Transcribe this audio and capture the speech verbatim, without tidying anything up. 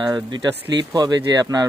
দুইটা স্লিপ হবে যে আপনার।